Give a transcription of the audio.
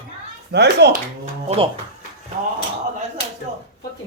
Nice. On. 아, nice nice. 퍼팅.